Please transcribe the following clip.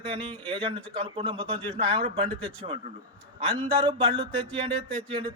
అని ఏజెంట్ నుంచి కనుక్కుంటూ మొత్తం చేసిన ఆయన కూడా బండి తెచ్చిమంటుండు. అందరూ బండ్లు తెచ్చియండి తెచ్చియండి.